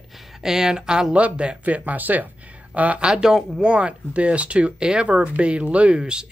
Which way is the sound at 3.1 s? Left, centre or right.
Centre.